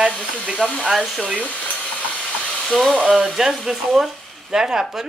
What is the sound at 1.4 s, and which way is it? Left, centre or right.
Hair dryer, left.